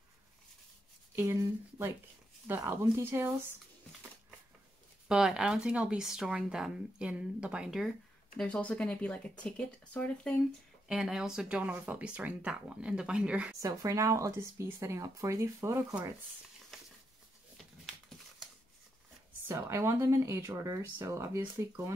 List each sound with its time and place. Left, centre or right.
1.1 s speech: right
2.4 s speech: right
5.0 s speech: centre
5.9 s speech: centre
8.4 s speech: centre
10.9 s speech: centre
11.4 s speech: centre
13.6 s a woman's voice: right
16.7 s a sound: centre
19.4 s a woman's voice: right
20.6 s a woman's voice: right